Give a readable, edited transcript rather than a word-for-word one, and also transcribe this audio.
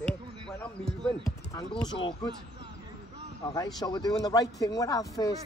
When I'm moving, angle's awkward. Okay, so we're doing the right thing with our first.